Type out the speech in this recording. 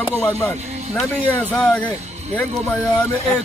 Bani bani nami ngiyeza-ke ngengoma yami.